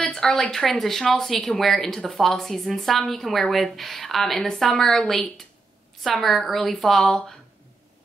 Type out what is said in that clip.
Are like transitional, so you can wear it into the fall season. Some you can wear with in the summer, late summer, early fall.